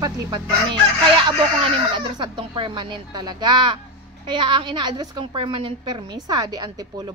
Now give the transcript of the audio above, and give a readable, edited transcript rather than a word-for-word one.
Lipat-lipat kami. Kaya abo ko ngani mag-address adtong permanent talaga. Kaya ang ina-address kong permanent permi sadi Antipolo.